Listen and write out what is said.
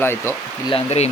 ಆಯಿತು. ಇಲ್ಲಾಂದರೆ.